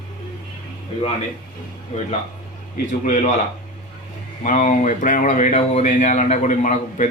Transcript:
చూడండి, ఇట్లా ఈ చూపులు వెలవాల. మనం ఎప్పుడైనా కూడా వేయకపోతే ఏం చేయాలంటే కొన్ని మనకు.